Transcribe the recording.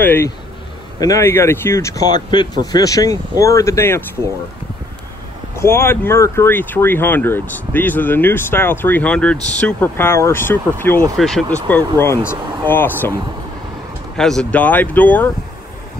And now you got a huge cockpit for fishing or the dance floor. Quad Mercury 300s. These are the new style 300s, super power, super fuel efficient. This boat runs awesome. Has a dive door.